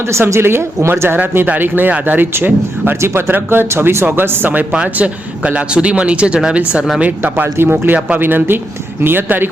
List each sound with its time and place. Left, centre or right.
0.1 s speech: right
1.5 s speech: right
4.7 s speech: right
7.6 s speech: right